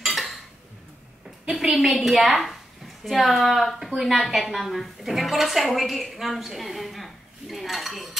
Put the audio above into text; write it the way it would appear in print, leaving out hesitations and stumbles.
Ini Primedia cho Queen Cat Mama. Deken kono sik wong iki nganu sik. Nah, iki.